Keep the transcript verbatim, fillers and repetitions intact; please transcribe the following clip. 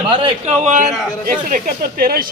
बारा एकावन्न, एकसष्ट, एकाहत्तर, तेराशे.